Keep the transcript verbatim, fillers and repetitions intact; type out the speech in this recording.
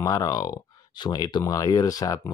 Kemarau. Sungai itu mengalir saat.